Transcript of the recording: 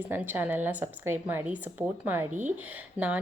ನನ್ನ ಚಾನಲ್ನ ಸಬ್ಸ್ಕ್ರೈಬ್ ಮಾಡಿ, ಸಪೋರ್ಟ್ ಮಾಡಿ. ನಾನು.